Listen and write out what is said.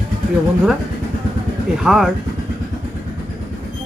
প্রিয় বন্ধুরা, এই হার্ট।